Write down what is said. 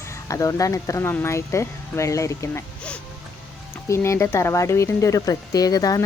അതുകൊണ്ടാണ് ഇത്ര നന്നായിട്ട് വെള്ളം ഇരിക്കുന്നത്. പിന്നെ എന്റെ തറവാട് വീടിന്റെ ഒരു പ്രത്യേകത എന്ന്